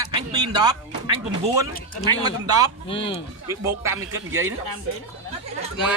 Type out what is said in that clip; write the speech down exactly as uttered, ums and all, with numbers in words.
អញពីរ ដប់អញប្រាំបួនអញមួយដប់វាបូកតាមនេះគិតនិយាយណា។